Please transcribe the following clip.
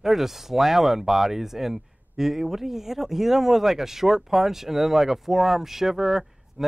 They're just slamming bodies. And what did he hit him? He hit him with like a short punch and then like a forearm shiver. And